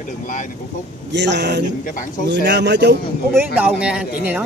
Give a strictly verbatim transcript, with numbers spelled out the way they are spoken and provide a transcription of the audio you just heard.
Đường line này của Phúc. Vậy là nhìn cái bản số xe người Nam hả chú? Có biết đâu, nghe chị này nói.